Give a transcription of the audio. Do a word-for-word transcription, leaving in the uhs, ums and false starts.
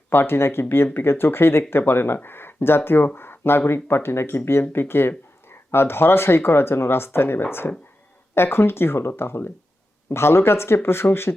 Party নাকি বিএনপিকে চোখেই দেখতে পারে না, জাতীয় নাগরিক পার্টি নাকি বিএনপিকে ধরাশায়ী করার জন্য রাস্তায় নেমেছে। এখন কি হলো তাহলে? ভালো কাজকে প্রশংসিত।